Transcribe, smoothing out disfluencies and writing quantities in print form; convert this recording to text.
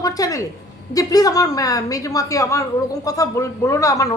আমার চ্যানেলে যে প্লিজ আমার মেজমাকে আমার ওরকম কথা বলো না, আমার।